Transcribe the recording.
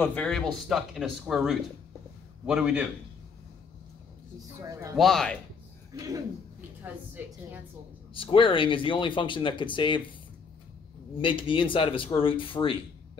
A variable stuck in a square root. What do we do? Square. Why? Because it canceled. Squaring is the only function that could make the inside of a square root free.